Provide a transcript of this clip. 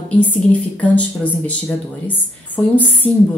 Insignificante para os investigadores, foi um símbolo.